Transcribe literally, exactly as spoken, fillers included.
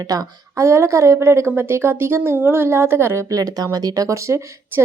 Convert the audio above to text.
കേട്ടോ. അതുപോലെ കറിവേപ്പില എടുക്കുമ്പോഴത്തേക്കും അധികം നീളമില്ലാത്ത കറിവേപ്പില എടുത്താൽ മതി കേട്ടോ. കുറച്ച്.